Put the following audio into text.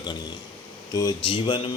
ગણીએ તો જીવન.